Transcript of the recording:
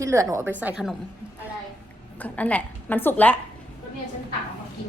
ที่เหลือหนูเอาไปใส่ขนม อะไร นั่นแหละ มันสุกแล้ว ก็เนี่ยฉันตักออกมากิน